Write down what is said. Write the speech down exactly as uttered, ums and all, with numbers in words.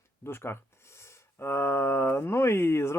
В дужках. Е, ну і